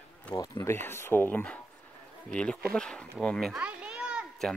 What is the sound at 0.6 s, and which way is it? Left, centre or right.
Speech, left.